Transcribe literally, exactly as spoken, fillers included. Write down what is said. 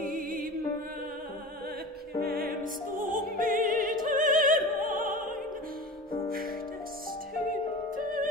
Immer kämst du mild herein, huschtest hinter.